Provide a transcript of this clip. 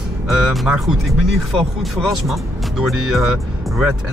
Maar goed, ik ben in ieder geval goed verrast, man. Door die Red.